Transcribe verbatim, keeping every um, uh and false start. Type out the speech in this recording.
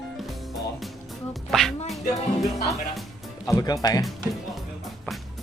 ไป เดี๋ยวผมเรื่องตามไปนะ เอาไปเครื่องไปไง ไป